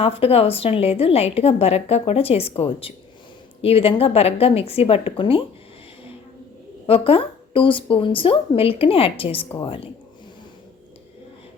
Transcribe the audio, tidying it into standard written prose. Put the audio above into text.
సాఫ్ట్గా అవసరం లేదు, లైట్గా బరగ్గా కూడా చేసుకోవచ్చు. ఈ విధంగా బరగ్గా మిక్సీ పట్టుకుని ఒక 2 స్పూన్స్ మిల్క్ని యాడ్ చేసుకోవాలి.